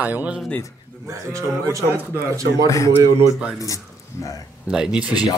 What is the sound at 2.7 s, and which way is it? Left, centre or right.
Speech, left.